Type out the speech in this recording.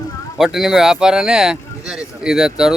ಒಟ್ಟು ನಿಮ್ಮ ವ್ಯಾಪಾರನೇ ಇದೆ ರೀ ಸರ್. ಇದೆ. ತರು.